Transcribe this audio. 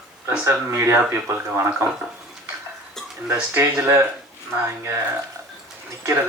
Press and media பீப்புளுக்கு வணக்கம். இந்த ஸ்டேஜில் நான் இங்கே நிற்கிறது.